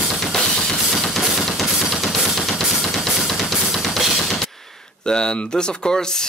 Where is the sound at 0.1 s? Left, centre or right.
Centre.